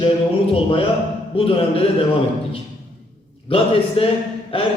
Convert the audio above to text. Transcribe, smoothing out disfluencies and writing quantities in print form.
Umut olmaya bu dönemde de devam ettik. GATES'te.